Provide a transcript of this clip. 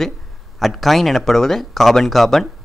அட்கைன் எனப்படுவது carbon carbon.